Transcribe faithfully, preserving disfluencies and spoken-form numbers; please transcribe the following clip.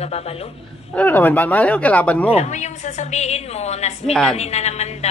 Babalo. Ano naman ba? Ano yung kalaban mo? Alam mo yung sasabihin mo, nasmilanin na naman daw.